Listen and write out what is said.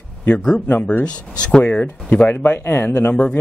Your group numbers squared divided by n, the number of your